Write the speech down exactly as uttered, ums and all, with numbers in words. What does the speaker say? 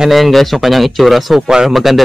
And ayan guys, yung kanyang itsura so far, maganda.